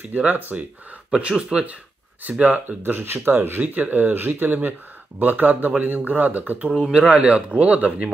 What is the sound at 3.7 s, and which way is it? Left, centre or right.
Speech, right.